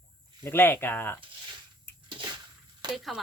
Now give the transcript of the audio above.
แรกๆก็ เคยเข้ามา